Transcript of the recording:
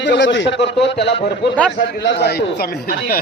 जो कष्ट करतो त्याला भरपूर पैसा दिला जातो आणि.